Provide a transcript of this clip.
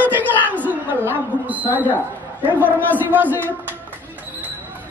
Langsung melambung saja. Informasi wasit.